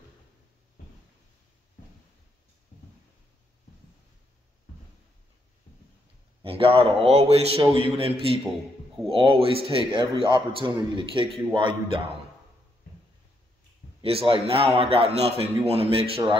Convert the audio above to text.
And God will always show you them people who always take every opportunity to kick you while you down. It's like, now I got nothing. You want to make sure I